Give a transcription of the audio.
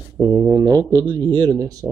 Não todo o dinheiro, né? Só.